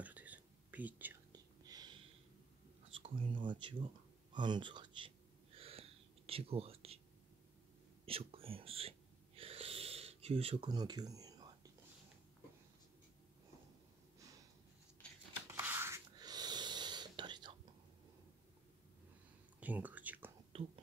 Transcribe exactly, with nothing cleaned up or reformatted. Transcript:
ですね。ピーチ味。初恋の味はあんず味、いちご味、食塩水、給食の牛乳の味。誰だ？神宮寺君と。